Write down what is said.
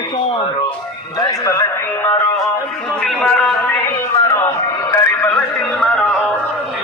দাড়িপাল্লা সিল মারো, সিল মারো, সিল মারো, দাড়িপাল্লা সিল মারো।